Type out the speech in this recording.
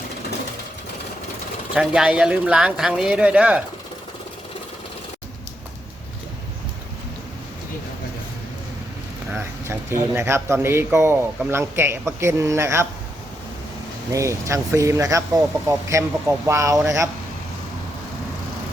ช่างใหญ่อย่าลืมล้างทางนี้ด้วยเด้อ ช่างทีนนะครับ ตอนนี้ก็กำลังแกะประเก็นนะครับ นี่ช่างฟิล์มนะครับ ก็ประกอบแคมประกอบวาล์วนะครับ